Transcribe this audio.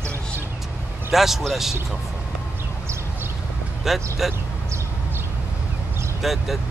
And shit. That's where that shit come from. That.